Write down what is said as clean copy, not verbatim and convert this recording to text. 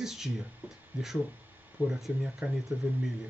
Existia. Deixa eu pôr aqui a minha caneta vermelha.